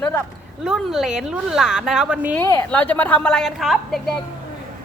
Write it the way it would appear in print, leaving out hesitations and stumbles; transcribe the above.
ระดับรุ่นเหลนรุ่นหลานนะครับวันนี้เราจะมาทำอะไรกันครับ เด็กๆ